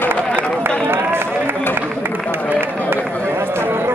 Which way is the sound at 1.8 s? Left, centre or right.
Right.